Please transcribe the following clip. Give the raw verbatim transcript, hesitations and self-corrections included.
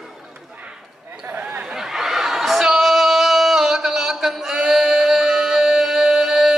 Sakalakan.